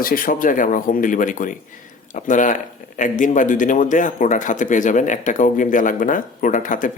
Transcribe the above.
সব জায়গায় আমরা হোম ডেলিভারি করি। আপনারা একদিন বা দুই দিনের মধ্যে প্রোডাক্ট হাতে পেয়ে যাবেন, এক টাকা অগ্রিম দেওয়া লাগবে না। প্রোডাক্ট হাতে।